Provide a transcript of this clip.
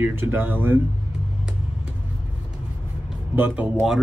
Here to dial in, but the water.